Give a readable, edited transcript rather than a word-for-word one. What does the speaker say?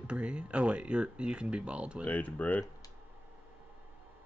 Bree? Oh wait, you can be Baldwin. Agent Bray.